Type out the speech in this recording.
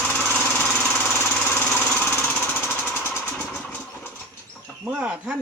เมื่อท่าน